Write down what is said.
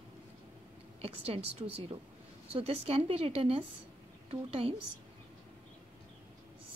X tends to 0. So this can be written as 2 times.